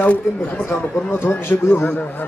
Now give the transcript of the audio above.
Imika markaanu qorno 10 cisho gudahood.